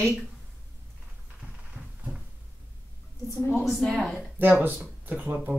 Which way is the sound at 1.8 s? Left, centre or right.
Centre.